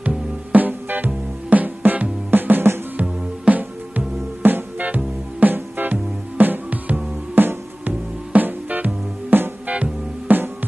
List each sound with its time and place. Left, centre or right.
0.5 s music: right